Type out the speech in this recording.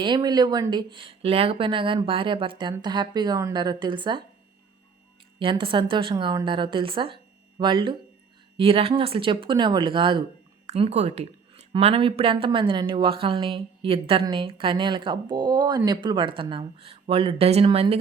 ఏమీ లేవండి. లేకపోయినా కానీ భార్యాభర్త ఎంత హ్యాపీగా ఉండారో తెలుసా? ఎంత సంతోషంగా ఉండారో తెలుసా? వాళ్ళు ఈ రకంగా అసలు చెప్పుకునేవాళ్ళు కాదు. ఇంకొకటి, మనం ఇప్పుడు ఎంతమందినండి, ఒకరిని ఇద్దరిని కనేలకి అబ్బో నొప్పులు పడుతున్నాము. వాళ్ళు డజన్ మంది.